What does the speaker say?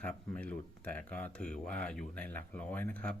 ครับไม่หลุดแต่ก็ถือว่าอยู่ในหลักร้อยนะครับ